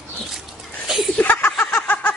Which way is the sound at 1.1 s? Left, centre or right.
Left.